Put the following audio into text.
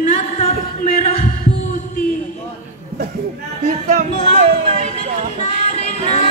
Menatap merah putih, Hitam. Melambai dan menari.